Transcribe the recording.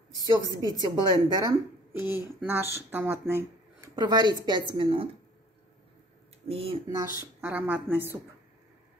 Все взбить блендером и наш томатный проварить 5 минут. И наш ароматный суп.